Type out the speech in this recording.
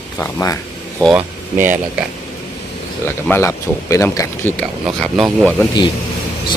ฝ่ากมาขอแม่แล้วก็มารับโชคไปนำกันคือเก่าเนาะครับเนอกงวดวันที่